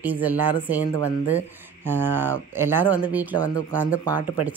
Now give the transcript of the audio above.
எல்லோரும் சேர்ந்து வந்து எல்லோரும் வந்து வீட்டில் வந்து உட்காந்து பாட்டு படிச்சு.